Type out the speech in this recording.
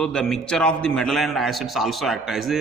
So the mixture of the metal and acids also act as a